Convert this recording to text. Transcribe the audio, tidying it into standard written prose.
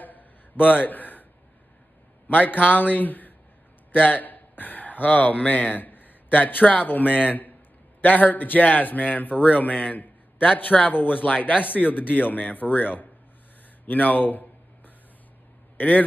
But Mike Conley, that, oh man, that travel, man, that hurt the Jazz, man, for real, man. That travel was like, that sealed the deal, man, for real. You know, it is.